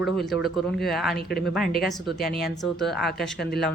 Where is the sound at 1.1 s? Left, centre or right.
Left.